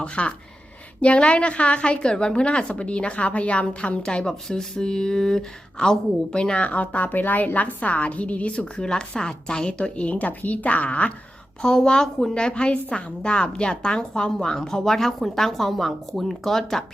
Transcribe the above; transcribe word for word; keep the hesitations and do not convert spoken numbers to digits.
ค่ะ อย่างแรกนะคะ ใครเกิดวันพฤหัสบดีนะคะ พยายามทำใจแบบซื่อๆเอาหูไปนาเอาตาไปไล่รักษาที่ดีที่สุดคือรักษาใจตัวเองจ้ะพี่จ๋าเพราะว่าคุณได้ไพ่สามดาบ อย่าตั้งความหวัง เพราะว่าถ้าคุณตั้งความหวังคุณก็จะ